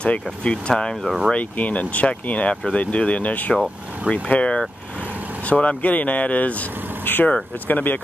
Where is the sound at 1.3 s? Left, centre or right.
Left.